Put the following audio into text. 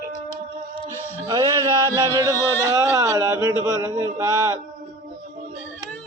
అదే సార్, నా బిడ్డ పోను, నా బిడ్డ పోను సార్.